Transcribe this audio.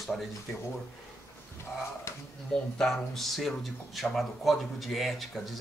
História de terror, montaram um selo chamado Código de Ética.